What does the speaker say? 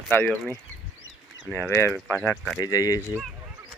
બતાવ્યું અમે અને હવે અમે પાછા ઘરે જઈએ છીએ.